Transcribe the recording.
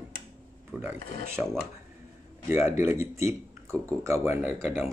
Produk itu, insyaAllah. Dia ada lagi tip, kot-kot kawan kadang.